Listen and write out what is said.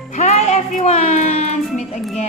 Hi everyone, meet again.